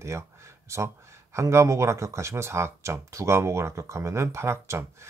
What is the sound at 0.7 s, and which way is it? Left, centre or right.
Speech, right.